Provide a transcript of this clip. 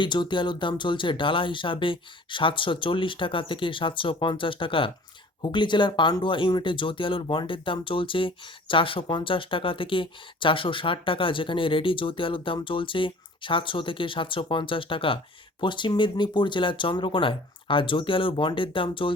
জ্যোতি আলুর দাম চলছে ডালা হিসাবে 740 টাকা থেকে 750 টাকা। হুগলি জেলার পান্ডুয়া ইউনিটে জ্যোতি আলুর বন্ডের দাম চলছে 450 টাকা থেকে 460 টাকা, যেখানে রেডি জ্যোতি আলুর দাম চলছে 700 থেকে 750 টাকা। পশ্চিম মেদিনীপুর জেলার চন্দ্রকোনায় আর জ্যোতি আলুর বন্ডের দাম চলছে।